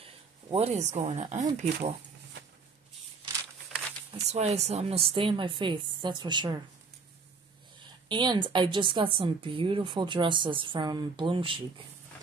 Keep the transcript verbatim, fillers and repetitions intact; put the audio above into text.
What is going on, people? That's why I said I'm going to stay in my faith, that's for sure. And I just got some beautiful dresses from Bloom Chic.